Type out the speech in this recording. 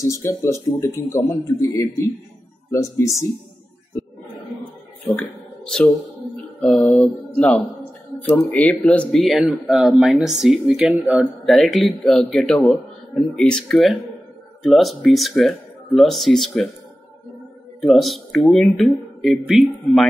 C square plus 2 taking common, it will be AB plus BC. Okay, so now from A plus B and minus C, we can directly get over an A square plus B square plus C square plus 2 into AB minus.